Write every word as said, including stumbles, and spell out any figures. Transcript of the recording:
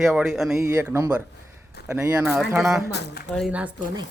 કાઠિયાવાડી અને એ એક નંબર. અને અહીંયાના અથાણા. વળી નાસ્તો નહીં.